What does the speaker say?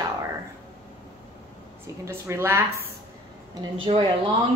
So you can just relax and enjoy a long